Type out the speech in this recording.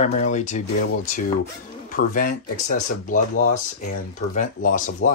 Primarily to be able to prevent excessive blood loss and prevent loss of life.